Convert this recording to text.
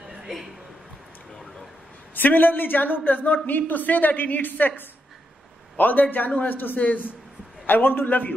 Similarly, Janu does not need to say that he needs sex. All that Janu has to say is, I want to love you.